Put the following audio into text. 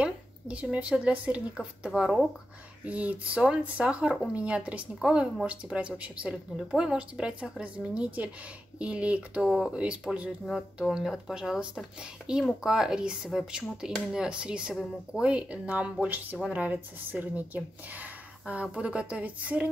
Здесь у меня все для сырников: творог, яйцо, сахар у меня тростниковый, вы можете брать вообще абсолютно любой, можете брать сахарозаменитель или кто использует мед, то мед, пожалуйста. И мука рисовая, почему-то именно с рисовой мукой нам больше всего нравятся сырники. Буду готовить сырники.